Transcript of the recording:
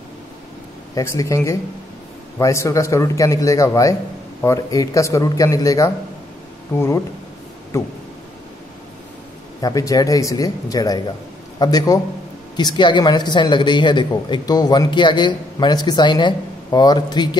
X लिखेंगे, Y square का square root क्या निकलेगा वाई, और 8 का स्क्वायर रूट क्या निकलेगा 2√2। यहाँ पे जेड है इसलिए जेड आएगा। अब देखो किसके आगे माइनस की साइन लग रही है, देखो एक तो 1 के आगे माइनस की साइन है और 3 के।